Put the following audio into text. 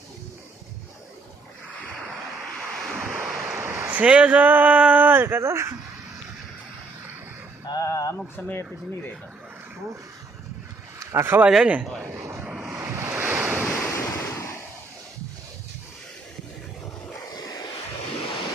સેજલ કદા. હા, અમુક સમયે પછી નહીં રહે. આ ખવા જાય ને.